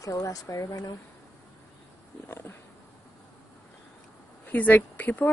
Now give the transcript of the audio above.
Kill that spider by now? No. He's like, people